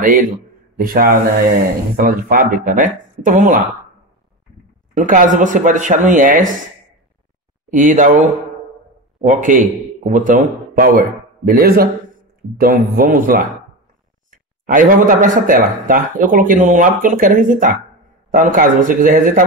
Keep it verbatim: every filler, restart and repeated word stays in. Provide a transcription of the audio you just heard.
Aparelho, deixar, né, instalado de fábrica, né? Então vamos lá. No caso, você vai deixar no Yes e dar o, o OK com o botão Power, beleza? Então vamos lá. Aí vai voltar para essa tela, tá? Eu coloquei no não lá porque eu não quero resetar, tá? No caso, se você quiser resetar,